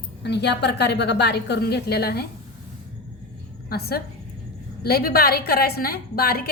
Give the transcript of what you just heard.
आणि ह्या प्रकारे बघा बारीक करून घेतलेलं आहे. असं लय बी बारीक करायचं नाही, बारीक.